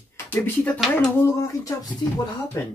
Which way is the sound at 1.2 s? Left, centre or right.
Left.